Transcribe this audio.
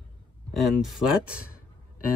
And flat.